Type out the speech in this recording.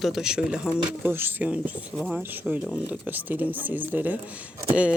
Burada da şöyle hamur porsiyoncusu var. Şöyle onu da göstereyim sizlere.